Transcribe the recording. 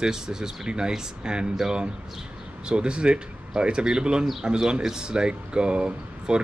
This is pretty nice, and so this is it. It's available on Amazon. It's like for